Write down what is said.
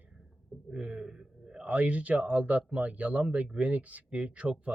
Ayrıca aldatma, yalan ve güven eksikliği çok fazla.